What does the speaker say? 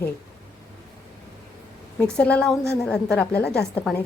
मिक्सरला लावून झाल्यानंतर आपल्याला जास्त पाणी.